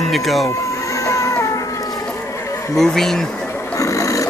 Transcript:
To go. Moving.